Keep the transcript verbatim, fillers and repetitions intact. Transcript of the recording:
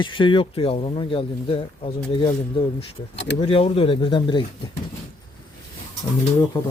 Hiçbir şey yoktu yavrunun, geldiğimde, az önce geldiğimde ölmüştü. Öbür yavru da öyle birdenbire gitti. Ömürleri o kadar.